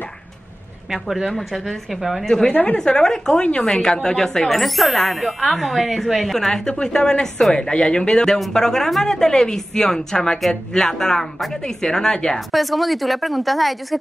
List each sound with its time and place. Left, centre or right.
0.9 s speech: centre
2.2 s a woman's voice: centre
2.5 s a woman's voice: left
2.8 s a woman's voice: centre
4.5 s a woman's voice: centre
12.4 s speech: centre